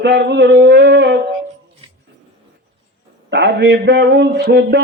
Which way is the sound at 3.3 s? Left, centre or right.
Right.